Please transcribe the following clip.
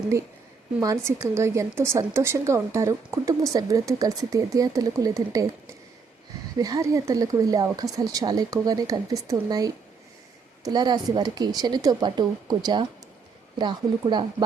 మానసికంగా ఎంతో సంతోషంగా ఉంటారు. కుటుంబ సభ్యులతో కలిసి తీర్థయాత్రలకు లేదంటే విహారయాత్రలకు వెళ్ళే అవకాశాలు చాలా ఎక్కువగానే కనిపిస్తున్నాయి. తులారాశి వారికి శనితో పాటు కుజ, రాహులు కూడా.